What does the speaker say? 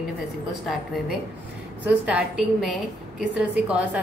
Festival को start हुए हुए। सो स्टार्टिंग में किस तरह से कॉज।